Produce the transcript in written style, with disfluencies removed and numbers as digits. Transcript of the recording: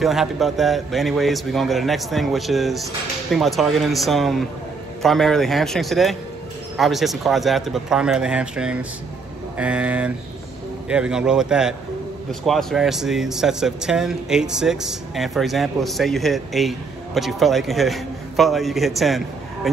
Feeling happy about that. But anyways, we're gonna go to the next thing, which is I think about targeting some primarily hamstrings today. Obviously hit some quads after, but primarily hamstrings. And yeah, we're gonna roll with that. The squats are actually sets of 10, 8, 6. And for example, say you hit 8, but you felt like you could hit 10. Then